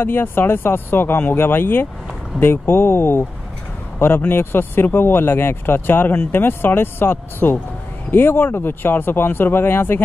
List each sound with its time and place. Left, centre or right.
0.0 s speech: left